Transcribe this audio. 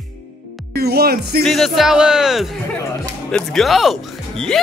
2, 1, Caesar salad! Let's go! Yeah!